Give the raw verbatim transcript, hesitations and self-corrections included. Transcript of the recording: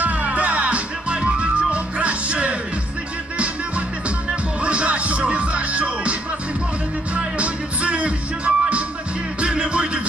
Так! Немає нічого краще, ніж сидіти і дивитись на небо. Ледащо! Ні за що! І власні погляди краєвидів цих, що не бачив таких. Ти не видів.